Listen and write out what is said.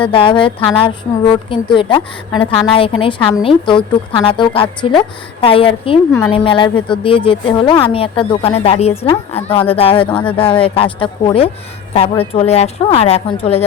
দাদাভাইয়ের থানার রোড কিন্তু এটা, মানে থানা এখানেই সামনেই, তো একটু থানাতেও কাজ ছিল, তাই আর কি মানে মেলার ভেতর দিয়ে যেতে হলো। আমি একটা দোকানে দাঁড়িয়েছিলাম, আর তোমাদের দাদাভাই কাজটা করে তারপরে চলে আসলো। আর এখন চলে যাব।